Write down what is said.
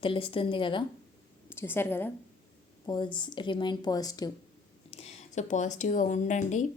తెలుస్తుంది కదా, చూసారు కదా, remain positive. So పాజిటివ్గా ఉండండి.